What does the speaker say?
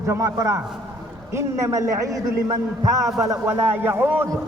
জমা করা। ইন্নামাল ঈদু লিমান তাবা ওয়া লা ইয়াউদ।